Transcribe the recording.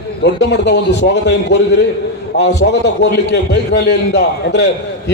ದೊಡ್ಡ ಮಟ್ಟದ ಒಂದು ಸ್ವಾಗತ ಏನು ಕೋರಿದಿರಿ. ಆ ಸ್ವಾಗತ ಕೋರ್ಲಿಕ್ಕೆ ಬೈಕ್ ರ್ಯಾಲಿಯಿಂದ ಅಂದ್ರೆ.